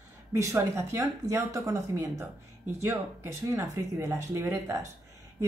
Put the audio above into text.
Visualización y autoconocimiento. Y yo, que soy una friki de las libretas y